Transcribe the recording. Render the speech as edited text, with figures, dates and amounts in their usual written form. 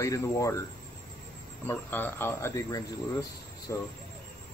In the Water. I dig Ramsey Lewis, so.